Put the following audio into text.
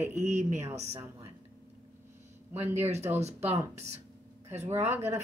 Email someone when there's those bumps, because we're all going to